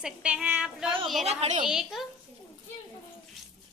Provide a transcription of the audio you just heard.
सकते हैं आप लोग, ये रहा केक।